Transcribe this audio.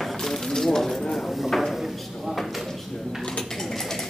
Step one now.